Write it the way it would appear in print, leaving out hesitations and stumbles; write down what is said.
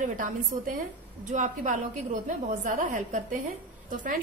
Vitamin होते हैं जो आपके बालों की ग्रोथ में बहुत ज्यादा हेल्प करते हैं। तो फ्रेंड्स,